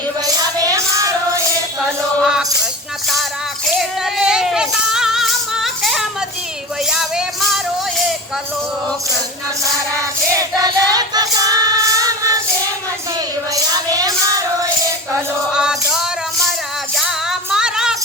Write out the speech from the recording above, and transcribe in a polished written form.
આવે મારો એકલો. આ કૃષ્ણ તારા કેટલે છે ધામ, કેમ જીવ આવે મારો એકલો? કૃષ્ણ તારા કેટલે ધામ, કેમ જીવ આવે મારો એકલો? આ ધર્મ રાજા મારા.